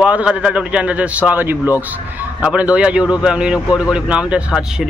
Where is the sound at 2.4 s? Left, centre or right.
Centre.